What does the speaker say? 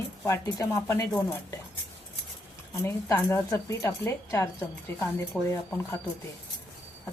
वाटीच्या मापाने 2 वाट्या आणि तांदळाचं पीठ आपले 4 चमचे, कांदे पोहे आपण खातो ते.